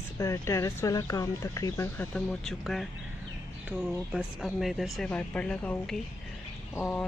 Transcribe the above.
Terrace वाला काम तकरीबन ख़त्म हो चुका है, तो बस अब मैं इधर से वाइपर लगाऊंगी और।